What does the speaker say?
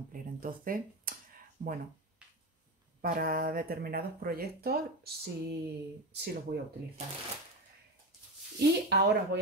Entonces, bueno, para determinados proyectos sí los voy a utilizar. Y ahora os voy